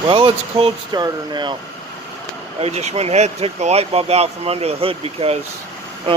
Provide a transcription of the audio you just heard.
Well, it's cold starter now. I just went ahead and took the light bulb out from under the hood because I don't